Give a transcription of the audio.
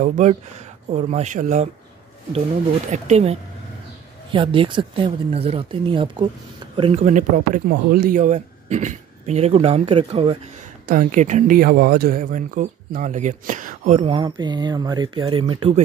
Bird और माशाल्लाह दोनों बहुत एक्टिव हैं। ये आप देख सकते हैं, मुझे नज़र आते नहीं आपको। और इनको मैंने प्रॉपर एक माहौल दिया हुआ है, पिंजरे को डाम के रखा हुआ है ताकि ठंडी हवा जो है वो इनको ना लगे। और वहाँ पे हैं हमारे प्यारे मिट्ठू भाई।